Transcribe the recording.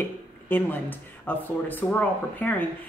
inland of Florida. So we're all preparing.